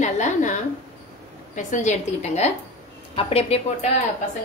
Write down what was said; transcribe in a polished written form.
நல்லா நான் பிசைஞ்சு எடுத்துக்கிட்டேங்க. அப்படி அப்படியே போட்டால் பசங்க.